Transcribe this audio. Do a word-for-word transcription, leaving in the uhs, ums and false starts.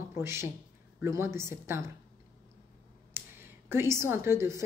Prochain, le mois de septembre. Qu'ils sont en train de faire.